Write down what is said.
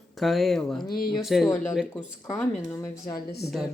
Каела. Они ее солят кусками, но мы взяли сыр. Да.